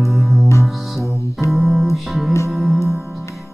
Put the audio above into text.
Of some bullshit.